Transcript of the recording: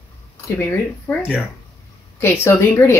Did we read it for you? Yeah. Okay, so the ingredients.